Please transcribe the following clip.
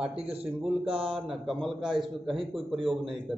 Party के symbol का न कमल का इसमें कहीं कोई प्रयोग नहीं कर।